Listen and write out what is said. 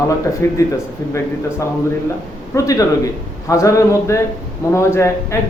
ভালো একটা ফিডব্যাক দিতেছে আলহামদুলিল্লাহ। প্রতিটা রোগী হাজারের মধ্যে মনে হয় যে এক